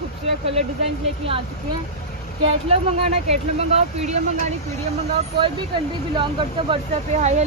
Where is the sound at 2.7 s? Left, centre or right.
Right.